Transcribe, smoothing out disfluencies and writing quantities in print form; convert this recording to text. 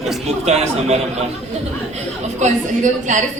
ಮುಕ್ತಾಯ ಸಮಾರಂಭ. ಆಫ್ಕೋರ್ಸ್, ಇದೊಂದು ಕ್ಲಾರಿಫಿಕೇಶನ್.